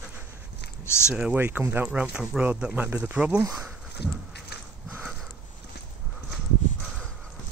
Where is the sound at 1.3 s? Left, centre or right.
Right.